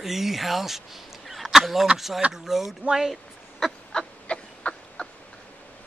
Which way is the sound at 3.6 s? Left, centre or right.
Centre.